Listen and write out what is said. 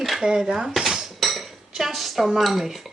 I teraz ciasto mamy w